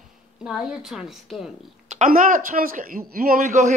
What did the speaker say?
No, you're trying to scare me. I'm not trying to scare you. You want me to go ahead?